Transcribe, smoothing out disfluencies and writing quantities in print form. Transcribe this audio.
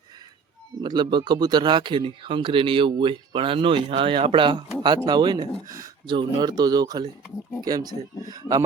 મતલબ કબૂતર રાખે નહીં, હંખરે નહીં એવું હોય. પણ આ નહીં, હા, આપણા હાથના હોય ને. જો નર તો જો ખાલી કેમ છે. આમાં.